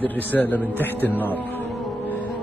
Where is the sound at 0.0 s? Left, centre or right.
Left.